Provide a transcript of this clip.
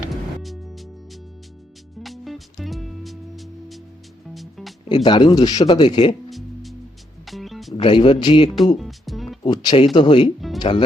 এই দারুণ দৃশ্যটা দেখে ড্রাইভার জি একটু উৎসাহিত হয়েই জানলা।